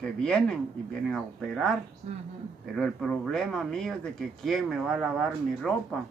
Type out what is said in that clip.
Que vienen y vienen a operar. Pero el problema mío es de que quién me va a lavar mi ropa.